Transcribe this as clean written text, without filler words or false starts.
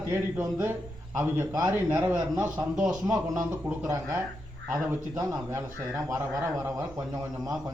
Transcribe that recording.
தேடிட்டு வந்து அவங்க காரியம் நிறைவேறினா சந்தோஷமாக கொண்டாந்து கொடுக்குறாங்க. அதை வச்சு தான் நான் வேலை செய்கிறேன். வர வர வர வர கொஞ்சம் கொஞ்சமாக.